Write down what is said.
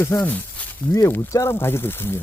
이것은 위에 웃자람 가지들이 큽니다.